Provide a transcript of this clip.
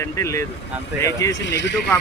అంటే లేదు. అంతే కదా. దయచేసి నెగిటివ్.